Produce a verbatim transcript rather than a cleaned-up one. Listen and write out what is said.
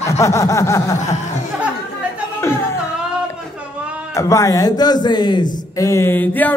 No, por favor. Vaya, entonces, eh, Diablo.